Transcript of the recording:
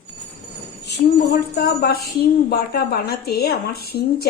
শিম ভর্তা বা শিম বাটা বানাতে আমার শিম।